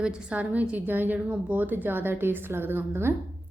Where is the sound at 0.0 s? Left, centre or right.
Centre.